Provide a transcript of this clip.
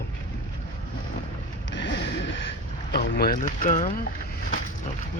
А в мене там. А в